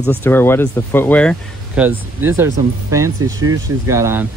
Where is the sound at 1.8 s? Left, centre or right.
Centre.